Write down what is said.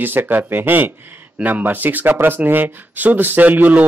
जिसे कहते हैं। नंबर 6 का प्रश्न है, शुद्ध सेल्यूलोज।